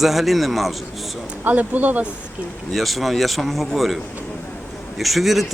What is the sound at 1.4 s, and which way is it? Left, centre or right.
Speech, right.